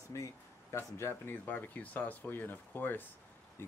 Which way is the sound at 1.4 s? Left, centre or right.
Centre.